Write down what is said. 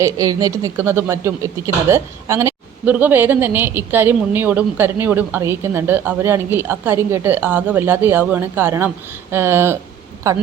എഴുന്നേറ്റ് നിൽക്കുന്നതും മറ്റും എത്തിക്കുന്നത്. അങ്ങനെ ദുർഗ വേഗം തന്നെ ഇക്കാര്യം ഉണ്ണിയോടും കരുണയോടും അറിയിക്കുന്നുണ്ട്. അവരാണെങ്കിൽ അക്കാര്യം കേട്ട് ആകെ വല്ലാതെയാവുകയാണ്. കാരണം.